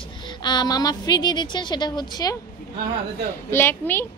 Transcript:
মামা ফ্রি দিয়ে দিচ্ছেন, সেটা হচ্ছে ল্যাকমি।